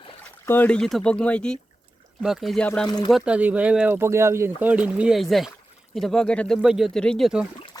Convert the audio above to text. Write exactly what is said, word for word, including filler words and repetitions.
કરડી ગયો તો પગમાંથી. બાકી જે આપણે આમ ગોતા જઈએ ભાઈ, એવા એવા પગે આવી જાય ને કરડીને વીઆઈ જાય. એ તો પગ હેઠળ દબાઈ ગયો તો રહી ગયો તો.